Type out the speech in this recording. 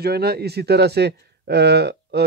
जो है ना इसी तरह से।